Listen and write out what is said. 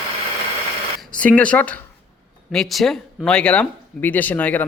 Single shot নিচ্ছে 9 গ্রাম, বিদেশে 9 গ্রাম।